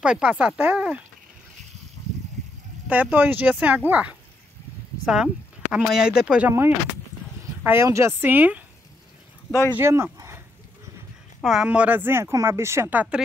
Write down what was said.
Pode passar até 2 dias sem aguar, sabe? Amanhã e depois de amanhã. Aí é um dia sim, 2 dias não. Ó, a amorazinha, como a bichinha tá triste.